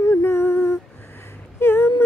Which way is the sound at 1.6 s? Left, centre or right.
Left.